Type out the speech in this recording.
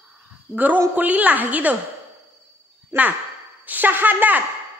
Gerung kulilah gitu. Nah, syahadat.